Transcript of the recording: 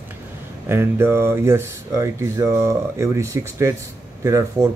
And yes, it is every 6 states there are 4